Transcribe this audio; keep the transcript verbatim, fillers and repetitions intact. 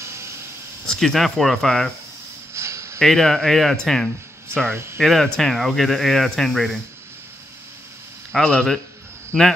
Excuse me, not four out of five. eight out, eight out of ten. Sorry, eight out of ten. I'll get an eight out of ten rating. I love it. Not.